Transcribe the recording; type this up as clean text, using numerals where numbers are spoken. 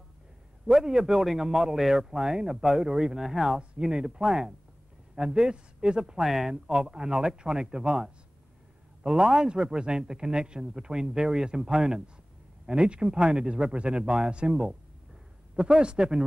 Whether you're building a model airplane, a boat, or even a house, you need a plan. And this is a plan of an electronic device. The lines represent the connections between various components, and each component is represented by a symbol. The first step in